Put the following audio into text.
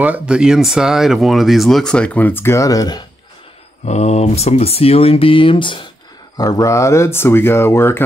What the inside of one of these looks like when it's gutted. Some of the ceiling beams are rotted, so we got to work